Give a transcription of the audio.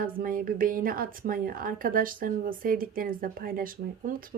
Yazmayı, bir beğeni atmayı, arkadaşlarınızla, sevdiklerinizle paylaşmayı unutmayın.